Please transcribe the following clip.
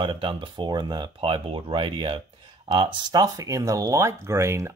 I've done before in the PiBoard radio. Stuff in the light green,